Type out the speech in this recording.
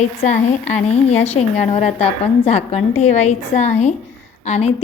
आहे आणि या शेंगांवर आता आपण झाकण ठेवायचं आहे आणि.